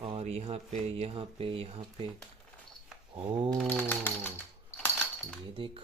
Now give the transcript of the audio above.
और यहाँ पे, यहाँ पे, यहाँ पे। ओ ये देखो।